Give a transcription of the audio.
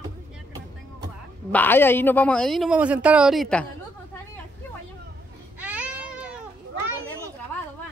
Vaya, ahí nos vamos a sentar ahorita.